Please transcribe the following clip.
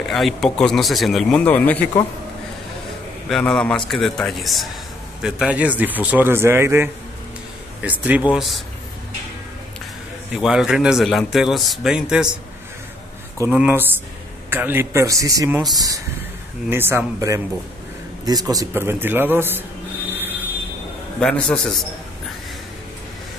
Hay pocos, no sé si en el mundo o en México. Vean nada más que detalles. Detalles, difusores de aire, estribos, igual rines delanteros 20 con unos calipersísimos Nissan Brembo, discos hiperventilados. Vean esos.